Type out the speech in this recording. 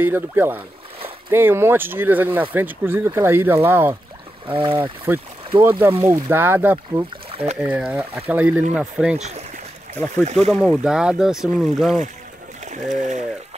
Ilha do Pelado. Tem um monte de ilhas ali na frente, inclusive aquela ilha lá, ó, que foi toda moldada por, aquela ilha ali na frente, ela foi toda moldada, se eu não me engano,